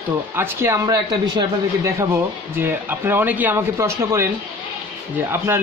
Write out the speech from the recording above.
তো আজকে আমরা একটা বিষয় আপনাদেরকে দেখাবো যে আপনারা অনেকেই আমাকে প্রশ্ন করেন যে আপনার